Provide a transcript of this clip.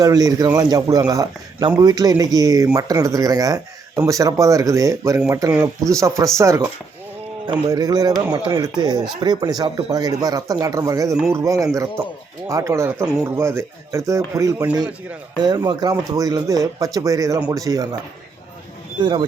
வலி இருக்கிறவங்களாம் சாப்பிடுவாங்க. நம்ம வீட்டில் இன்றைக்கி மட்டன் எடுத்துருக்குறேங்க. ரொம்ப சிறப்பாக தான் இருக்குது. பாருங்க, மட்டன் நல்லா புதுசாக ஃப்ரெஷ்ஷாக இருக்கும். நம்ம ரெகுலராகவே மட்டன் எடுத்து ஸ்ப்ரே பண்ணி சாப்பிட்டு பழகிடுப்பா. ரத்தம் காட்டுற பாருங்க, இது 100 ரூபாங்க. அந்த ரத்தம், ஆட்டோட ரத்தம் 100 ரூபா. இது எடுத்து பொரியல் பண்ணி நம்ம கிராமத்து பகுதியில் வந்து பச்சை பயிறு இதெல்லாம் போட்டு செய்வாங்க. இது நம்ம.